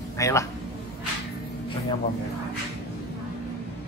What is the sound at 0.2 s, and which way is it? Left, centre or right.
Speech, centre.